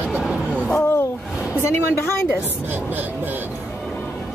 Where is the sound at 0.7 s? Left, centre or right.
Left.